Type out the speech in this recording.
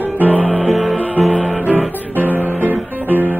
(no speech)